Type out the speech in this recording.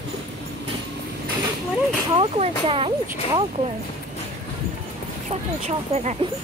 Where are chocolates at? I need chocolate. Fucking chocolate at.